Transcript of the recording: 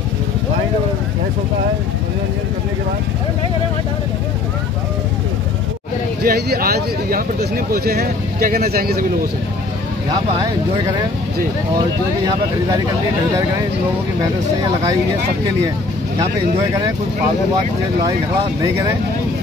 Mind fresh होता है मनोरंजन करने के बाद। जी भाई जी, आज यहाँ प्रदर्शनी पहुँचे हैं, क्या कहना चाहेंगे सभी लोगों से? यहाँ पर आए, एंजॉय करें जी, और जो भी यहाँ पर खरीदारी करनी है खरीदारी करें। इन लोगों की मेहनत से ये लगाई हुई है सबके लिए। यहाँ पे एंजॉय करें, कुछ फालतू बात ये लड़ाई झगड़ा नहीं करें।